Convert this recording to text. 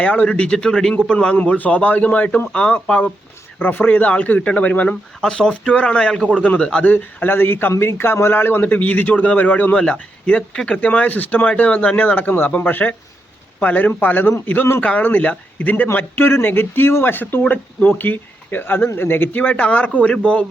അയാൾ ഒരു digital redeem coupon വാങ്ങുമ്പോൾ സ്വാഭാവികമായിട്ടും ആ റെഫർ ചെയ്ത ആൾക്ക് കിട്ടേണ്ട വരുമാനം ആ സോഫ്റ്റ്വെയർ ആണ് അയാൾക്ക് കൊടുക്കുന്നത്. അത് അല്ലാതെ ഈ കമ്പനിക്കാ മുതലാളി വന്നിട്ട് വീതിച്ചു കൊടുക്കുന്ന പരിപാടിയൊന്നുമല്ല. ഇതൊക്കെ കൃത്യമായ സിസ്റ്റമായിട്ട് തന്നെ നടക്കുന്നത്. അപ്പം പക്ഷേ പലരും പലതും ഇതൊന്നും കാണുന്നില്ല. ഇതിന്റെ മറ്റൊരു നെഗറ്റീവ് വശത്തൂടെ നോക്കി, അത് നെഗറ്റീവായിട്ട് ആർക്കും ഒരു